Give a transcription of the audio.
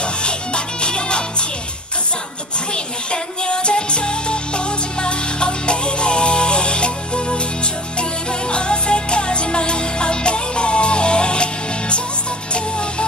Hey, 말이 필요 없지. 'Cause I'm the queen. 딴 여자 쳐다보지 마, oh baby. 조금은 어색하지만, oh baby. Just the two of